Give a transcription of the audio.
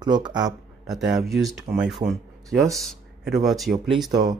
Clock app that I have used on my phone. So just head over to your Play Store.